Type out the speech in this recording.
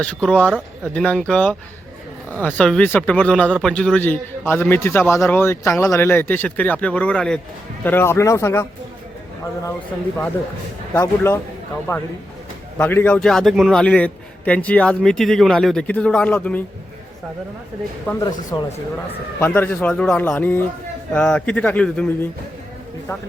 शुक्रवार दिनांक 26 सप्टेंबर 2025 रोजी आज मेथीचा बाजारभाव एक चांगला झालेला आहे. ते शेतकरी आपल्याबरोबर आले आहेत. तर आपलं नाव सांगा. माझं नाव संदीप आदक. गाव कुठलं? गाव बागडी. बागडी गावचे आदक म्हणून आलेले आहेत. त्यांची आज मेथी ते घेऊन आले होते. किती जोडा आणला तुम्ही? साधारण असेल एक 1500-1600 जोडा असेल. 1500-1600 जोडा आणला. आणि किती टाकली होती तुम्ही बी? मी टाकली.